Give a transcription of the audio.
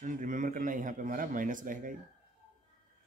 Remember करना, यहाँ पे हमारा माइनस रहेगा ये।